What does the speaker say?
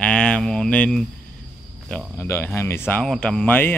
Morning đời 2016 con trăm mấy.